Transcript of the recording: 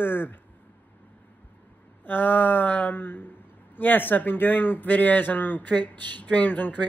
Yes, I've been doing videos on Twitch, streams on Twitch.